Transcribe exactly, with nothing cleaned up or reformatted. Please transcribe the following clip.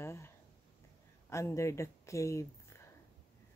Under the cave.